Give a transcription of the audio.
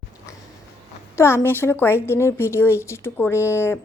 তো আমি আসলে কয়েকদিনের ভিডিও একটু একটু করে।